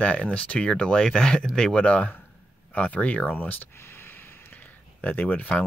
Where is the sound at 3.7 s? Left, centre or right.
Left.